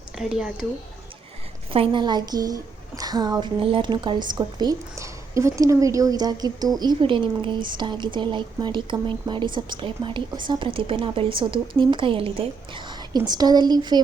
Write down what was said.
Ready ಆದರು. Final ಆಗಿ ಅವ್ರನ್ನೆಲ್ಲರನ್ನೂ ಕಳಿಸ್ಕೊಟ್ವಿ. ಇವತ್ತಿನ ವಿಡಿಯೋ ಇದಾಗಿದ್ದು, ಈ ವಿಡಿಯೋ ನಿಮಗೆ ಇಷ್ಟ ಆಗಿದ್ದರೆ ಲೈಕ್ ಮಾಡಿ, ಕಮೆಂಟ್ ಮಾಡಿ, ಸಬ್ಸ್ಕ್ರೈಬ್ ಮಾಡಿ. ಹೊಸ ಪ್ರತಿಭೆನ ಬೆಳೆಸೋದು ನಿಮ್ಮ ಕೈಯಲ್ಲಿದೆ. ಇನ್ಸ್ಟಾದಲ್ಲಿ.